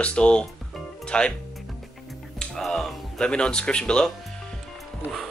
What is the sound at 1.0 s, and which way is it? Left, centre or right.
Music, centre.